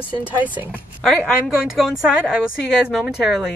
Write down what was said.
Enticing. All right, I'm going to go inside. I will see you guys momentarily.